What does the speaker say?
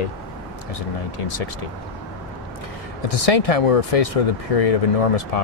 As in 1960. At the same time, we were faced with a period of enormous